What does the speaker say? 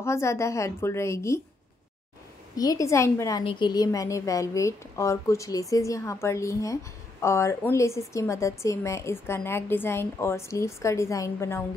बहुत ज़्यादा हेल्पफुल रहेगी। ये डिज़ाइन बनाने के लिए मैंने वेलवेट और कुछ लेसेस यहाँ पर ली हैं और उन लेसेस की मदद से मैं इसका नेक डिज़ाइन और स्लीव्स का डिज़ाइन बनाऊंगी।